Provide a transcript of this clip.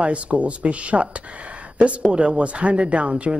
Schools be shut. This order was handed down during